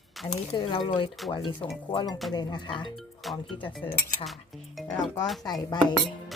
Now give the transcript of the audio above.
อันนี้คือเราโรยถั่วลิสงคั่วลงไปเลยนะคะ พร้อมที่จะเสิร์ฟค่ะ แล้วเราก็ใส่ใบ